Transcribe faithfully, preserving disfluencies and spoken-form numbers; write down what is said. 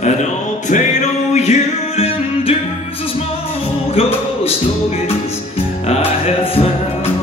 I don't pay no union dues or smoke, oh, stogies I have found.